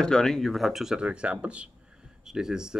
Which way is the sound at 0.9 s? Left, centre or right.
Centre.